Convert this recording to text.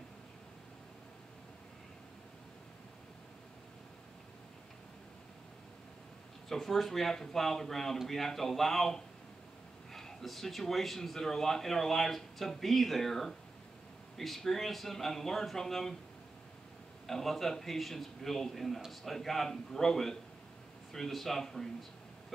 So first we have to plow the ground, and we have to allow the situations that are in our lives to be there, experience them and learn from them, and let that patience build in us. Let God grow it through the sufferings.